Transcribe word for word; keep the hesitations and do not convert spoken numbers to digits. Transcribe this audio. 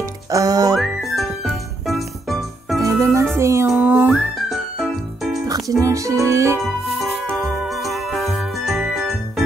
Up. 대단하세요. 박진영 씨.